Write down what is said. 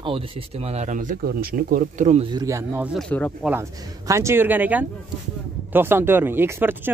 Audio sistemalarimizni ko'rinishini ko'rib turibmiz. Yurganini hozir so'rab olamiz. Qancha yurgan ekan? 94 ming. Eksport uchun.